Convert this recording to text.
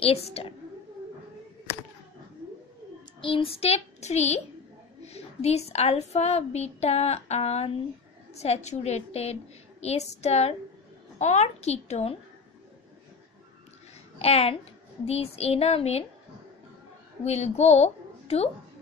Ester. In step 3, this alpha beta unsaturated ester or ketone and this enamine will go to